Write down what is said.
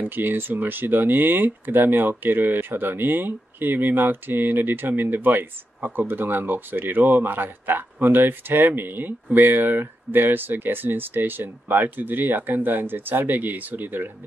긴 숨을 쉬더니 그 다음에 어깨를 펴더니 he remarked in a determined voice. 확고부동한 목소리로 말하였다. Wonder if you tell me where there's a gasoline station. 말투들이 약간 다 이제 짤배기 소리들을 합니다.